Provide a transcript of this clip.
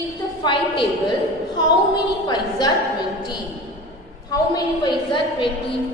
The 5 table, how many fives are 20? How many fives are 20?